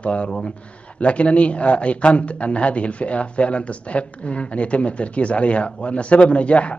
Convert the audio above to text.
ومن، لكنني أيقنت أن هذه الفئة فعلا تستحق أن يتم التركيز عليها، وأن سبب نجاح.